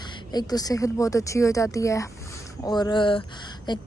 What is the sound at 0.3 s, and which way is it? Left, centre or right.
A woman's voice, centre.